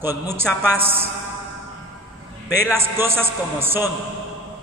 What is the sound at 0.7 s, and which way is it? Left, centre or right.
Speech, centre.